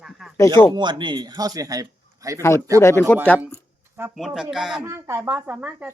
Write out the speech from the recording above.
ได้โชค เดี๋ยวงวดนี้เฮาสิให้ไผเป็น ให้ผู้ใดเป็นคนจับ กับ มนตการ ทางไกลบ่สามารถจะ